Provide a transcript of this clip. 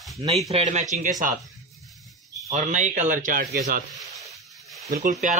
नई thread matching के साथ और नई कलर चार्ट के साथ, बिल्कुल प्यारा।